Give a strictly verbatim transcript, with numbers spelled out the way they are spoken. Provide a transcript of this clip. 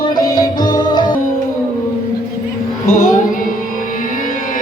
Hari.